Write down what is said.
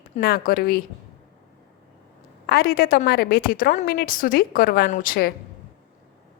ના કરવી. આ રીતે તમારે 2થી 3 મિનિટ સુધી કરવાનું છે.